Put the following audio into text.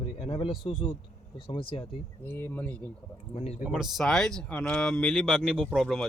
એના પહેલાં શું શું સમસ્યા હતી? એ મનીષભાઈ ખબર. મનીષભાઈ. અમારે સાઇઝ અને મિલીબાગની બહુ પ્રોબ્લેમ.